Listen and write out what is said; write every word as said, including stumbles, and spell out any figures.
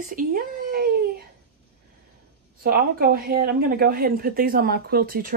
Yay! So I'll go ahead, I'm gonna go ahead and put these on my Quilty tray.